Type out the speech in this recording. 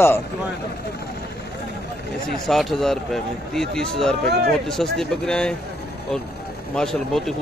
ऐसी 60,000 रुपये में, 30-30 हज़ार रुपये की बहुत ही सस्ती बकरियाँ हैं और माशाल्लाह बहुत ही।